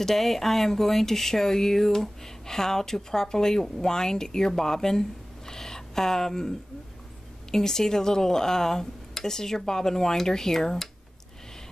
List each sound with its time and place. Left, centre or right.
0.0 s speech: centre
7.5 s speech: centre